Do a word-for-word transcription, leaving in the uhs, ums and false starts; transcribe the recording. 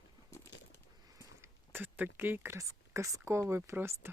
Тут такий крас- казковий просто.